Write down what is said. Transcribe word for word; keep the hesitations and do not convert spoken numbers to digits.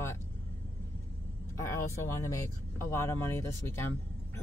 But I also want to make a lot of money this weekend.